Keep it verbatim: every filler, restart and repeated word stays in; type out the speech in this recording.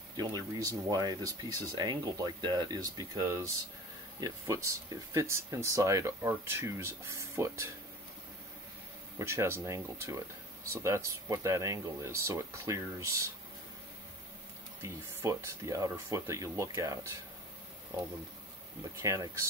The only reason why this piece is angled like that is because it foots, it fits inside R two's foot, which has an angle to it. So that's what that angle is. So it clears the foot, the outer foot that you look at. All the mechanics.